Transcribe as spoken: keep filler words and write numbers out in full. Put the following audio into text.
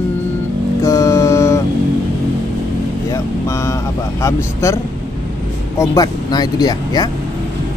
Ke ya ma, apa Hamster Kombat. Nah, itu dia ya.